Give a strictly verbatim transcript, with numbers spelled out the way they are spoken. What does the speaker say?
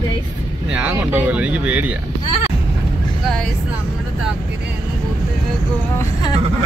ഞാൻ കൊണ്ടുപോകില്ല, എനിക്ക് പേടിയാ. ഗൈസ്, നമ്മുടെ തക്കിരി എന്ന് കുത്തി വെക്കുമോ?